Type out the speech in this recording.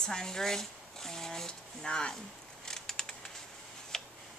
609.